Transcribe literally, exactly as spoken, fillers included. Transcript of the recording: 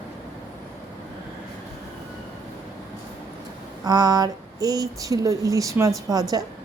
আর এই ছিল ইলিশ মাছ ভাজা।